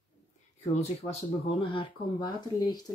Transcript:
Gulzig was ze begonnen haar kom water leeg te